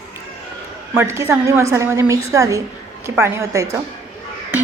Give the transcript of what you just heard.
मटकी चांगली मसाल्यामध्ये मिक्स झाली की पाणी ओतायचं.